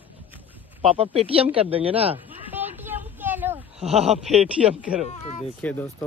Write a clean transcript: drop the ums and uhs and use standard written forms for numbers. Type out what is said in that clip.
पापा पेटीएम कर देंगे ना? पेटीएम करो। हाँ पेटीएम करो। तो देखिए दोस्तों।